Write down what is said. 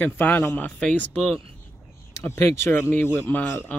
Can find on my Facebook a picture of me with my